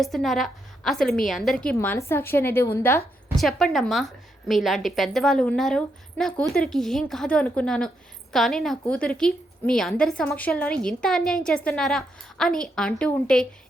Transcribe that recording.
చేస్తున్నారా? అసలు మీ అందరికీ మనసాక్షి అనేది ఉందా? చెప్పండమ్మా. మీలాంటి పెద్దవాళ్ళు ఉన్నారు, నా కూతురికి ఏం కాదు అనుకున్నాను, కానీ నా కూతురికి మీ అందరి సమక్షంలోనే ఇంత అన్యాయం చేస్తున్నారా అని అంటూ ఉంటే.